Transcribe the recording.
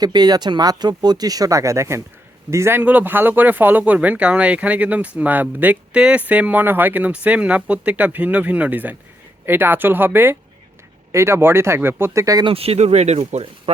পেয়ে যাচ্ছেন মাত্র 2500 টাকায়। দেখেন ডিজাইনগুলো ভালো করে ফলো করবেন, কেননা এখানে কিন্তু দেখতে সেম মনে হয় কিন্তু সেম না, প্রত্যেকটা ভিন্ন ভিন্ন ডিজাইন। এটা আঁচল হবে, এইটা বডি থাকবে, প্রত্যেকটা কিন্তু সিঁদুর রেডের উপরে।